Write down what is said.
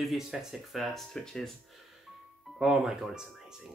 Aesthetic first, which is, oh my god, it's amazing.